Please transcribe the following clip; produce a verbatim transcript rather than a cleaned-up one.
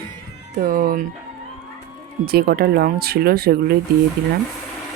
তো যে কটা লং ছিল সেগুলোই দিয়ে দিলাম।